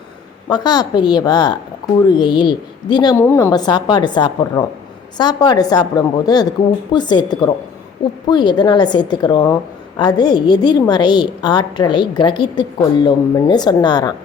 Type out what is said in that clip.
மகா பெரியவா கூறுகையில், தினமும் நம்ம சாப்பாடு சாப்பிட்றோம். சாப்பாடு சாப்பிடும்போது அதுக்கு உப்பு சேர்த்துக்கிறோம். உப்பு எதனால் சேர்த்துக்கிறோம்? அது எதிர்மறை ஆற்றலை கிரகித்து கொள்ளும்னு சொன்னாராம்.